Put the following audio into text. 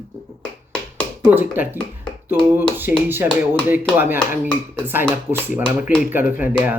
Project আর কি। তো সেই হিসাবে ওদেরকেও আমি আমি সাইন আপ করছি, মানে আমার ক্রেডিট কার্ড ওখানে দেওয়া।